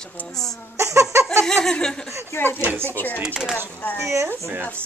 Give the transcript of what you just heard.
Vegetables. You want to take a picture too of the Yes. Yeah.